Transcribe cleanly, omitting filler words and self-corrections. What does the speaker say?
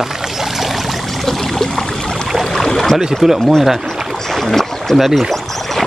Balik situ lah, mau ya dah. Kan tadi.